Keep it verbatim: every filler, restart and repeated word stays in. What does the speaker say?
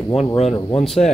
One run or one sack.